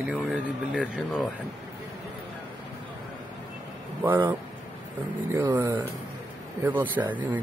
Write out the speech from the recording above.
Ula d Ibellireǧen ruḥen. Voilà, am iniɣ iḍ aseɛdi.